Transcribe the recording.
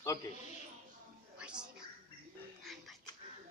Okay.